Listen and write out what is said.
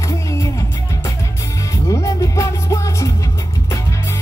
Queen. Well, everybody's watching.